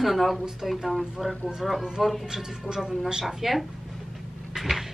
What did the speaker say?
No na ogół stoi tam w worku przeciwkurzowym na szafie.